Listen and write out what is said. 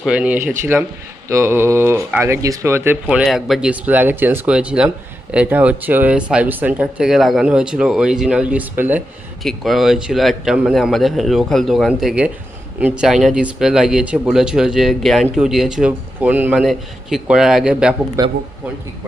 করে নিয়ে এসেছিলাম। তো আগের ডিসপ্লে হতে ফোনে একবার ডিসপ্লে আগে চেঞ্জ করেছিলাম। এটা হচ্ছে ওই সার্ভিস সেন্টার থেকে লাগানো হয়েছিল, অরিজিনাল ডিসপ্লে ঠিক করা হয়েছিল একটা, মানে আমাদের লোকাল দোকান থেকে চাইনা ডিসপ্লে লাগিয়েছে। বলেছিল যে গ্যারান্টিও দিয়েছিল ফোন মানে ঠিক করার আগে ব্যাপক ব্যাপক ফোন ঠিক।